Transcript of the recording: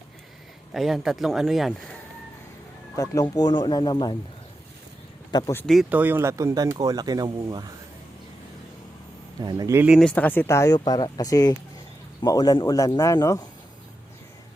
Ayan, tatlong ano yan. Tatlong puno na naman. Tapos dito, yung latundan ko, laki ng bunga. Ayan, naglilinis na kasi tayo para kasi maulan-ulan na, no?